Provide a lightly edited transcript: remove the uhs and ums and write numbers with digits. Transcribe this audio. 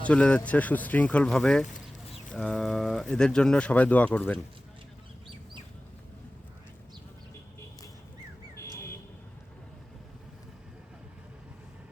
চলে যাচ্ছে সুশৃঙ্খলভাবে। এদের জন্য সবাই দোয়া করবেন।